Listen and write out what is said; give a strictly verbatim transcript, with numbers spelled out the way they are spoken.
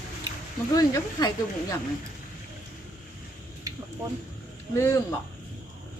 มันขึ้นจะไข่ตัวหมูอย่างไหม บักคน ลืมบอก